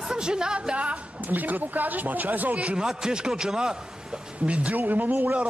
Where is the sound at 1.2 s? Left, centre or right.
Right.